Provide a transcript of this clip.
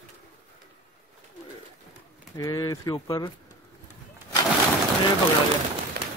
ये इसके ऊपर ये पकड़ा गया।